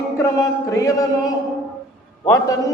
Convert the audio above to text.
అక్రమ క్రియలను వాటన్ని.